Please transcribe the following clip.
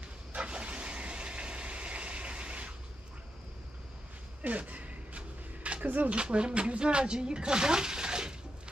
Evet. Kızılcıklarımı güzelce yıkadım.